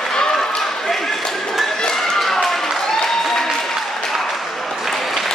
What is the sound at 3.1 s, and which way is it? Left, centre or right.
Applause, centre.